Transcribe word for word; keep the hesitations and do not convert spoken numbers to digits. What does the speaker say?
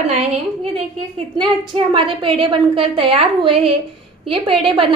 बनाए हैं। ये देखिए कितने अच्छे हमारे पेड़े बनकर तैयार हुए हैं। ये पेड़े बना।